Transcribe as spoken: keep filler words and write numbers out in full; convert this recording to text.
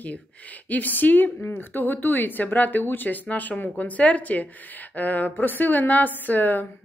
І всі, хто готується брати участь в нашому концерті, просили нас.